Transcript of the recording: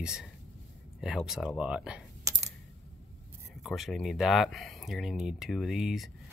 It helps out a lot. Of course, you're gonna need that. You're gonna need two of these.